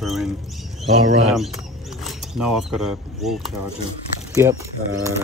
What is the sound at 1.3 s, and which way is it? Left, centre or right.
Speech, centre.